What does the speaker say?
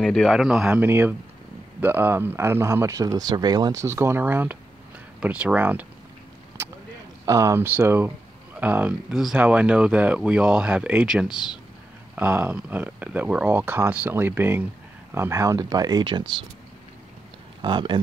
They do. I don't know how many of the, I don't know how much of the surveillance is going around, but it's around. So this is how I know that we all have agents, that we're all constantly being hounded by agents. And